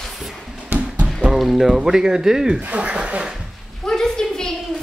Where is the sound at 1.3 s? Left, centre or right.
Centre.